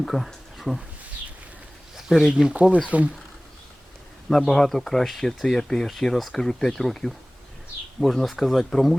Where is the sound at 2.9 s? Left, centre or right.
Right.